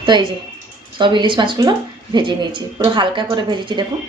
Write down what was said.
তো এই যে সব ইলিশ মাছগুলো ভেজে নিয়েছি, পুরো হালকা করে ভেজেছি দেখুন।